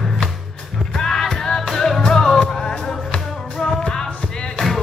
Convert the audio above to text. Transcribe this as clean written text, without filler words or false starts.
Right up the road. I'll share your.